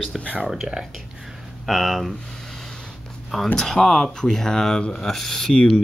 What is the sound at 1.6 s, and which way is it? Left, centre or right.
Speech, centre.